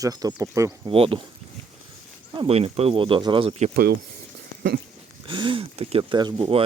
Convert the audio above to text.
Вже хто попив воду. Або й не пив воду, а зразу п'є пиво. Таке теж буває.